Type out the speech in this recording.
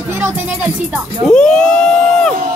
Quiero tener el SIDA.